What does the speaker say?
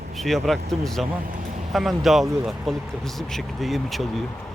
Suya bıraktığımız zaman hemen dağılıyorlar. Balık da hızlı bir şekilde yemi çalıyor.